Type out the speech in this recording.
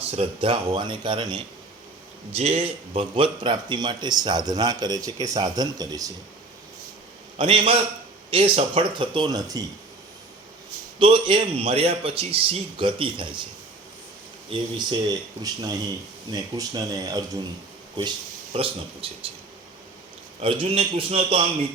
શ્રદ્ધા હોવાને કારણે જે ભગવત પ્રાપ્તિ માટે સાધના કરે છે કે સાધન કરે છે અને એમાં એ સફળ થતો નથી, તો એ મર્યા પછી શી ગતિ થાય છે એ વિશે કૃષ્ણને અર્જુન કોઈ પ્રશ્ન પૂછે છે. અર્જુનને કૃષ્ણ તો આમ.